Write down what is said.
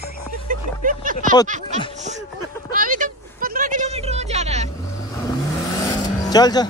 अभी तो 15 किलोमीटर और जाना है। चल चल।